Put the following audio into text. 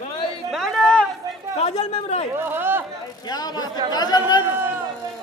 Madam Kajal ma'am right. क्या बात है काजल मैम।